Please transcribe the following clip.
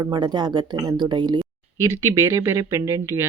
ಮಾಡೋದೇ ಆಗುತ್ತೆ ನಂದು ಡೈಲಿ. ಈ ರೀತಿ ಬೇರೆ ಬೇರೆ ಪೆಂಡೆಂಟ್.